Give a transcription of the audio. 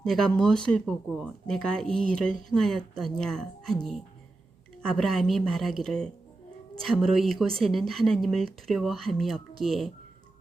내가 무엇을 보고 내가 이 일을 행하였더냐 하니 아브라함이 말하기를 참으로 이곳에는 하나님을 두려워함이 없기에.